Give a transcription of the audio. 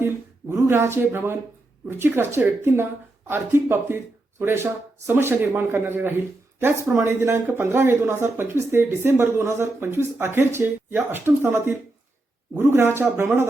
गुरुग्रहाचे भ्रमण वृश्चिक राशीच्या व्यक्तींना आर्थिक बाबतीत थोड्याशा समस्या निर्माण करणारे राहील. त्याचप्रमाणे दिनांक 15 मे 2025 ते डिसेंबर 2025 अखेरचे या अष्टम स्थानातील गुरुग्रहाच्या भ्रमणा.